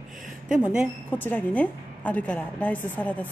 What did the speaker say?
でもね、こちらにね、あるから、ライスサラダ。